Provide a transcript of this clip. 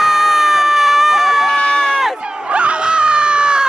Come on!